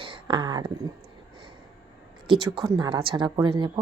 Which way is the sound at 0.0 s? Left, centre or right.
Right.